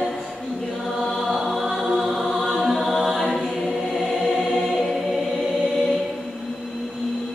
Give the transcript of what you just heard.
Я.